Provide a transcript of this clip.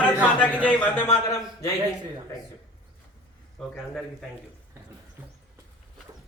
మాతాకి జై, వందే మాతరం, జై హింద్. Thank you. Okay, అందరికీ thank you.